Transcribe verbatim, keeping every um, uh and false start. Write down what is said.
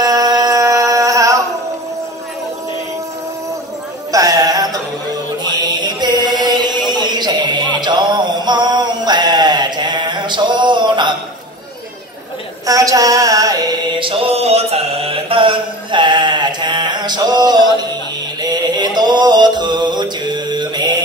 Ba tu ni bê rẻ trong mong và chẳng số nợ cha số giờ nâng cha số ni lê tô thu chữ mê.